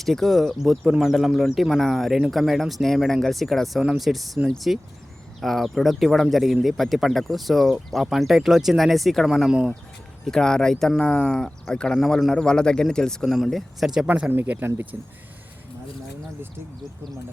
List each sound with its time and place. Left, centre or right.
0.0 s speech: centre
9.5 s speech: centre
10.2 s a man's voice: centre
11.9 s a man's voice: centre
13.2 s speech: centre
14.3 s speech: right
14.9 s speech: right